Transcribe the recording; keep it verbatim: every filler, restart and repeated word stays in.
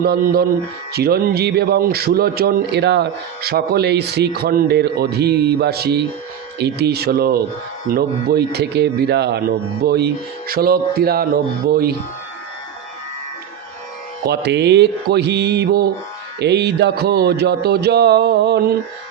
নন্দন, চিরঞ্জীব এবং সুলোচন, এরা সকলেই শ্রীখণ্ডের অধিবাসী। ইতি শ্লোক নব্বই থেকে বিরানব্বই। শ্লোক তিরানব্বই। কতেক কহিব এই দেখো যতজন।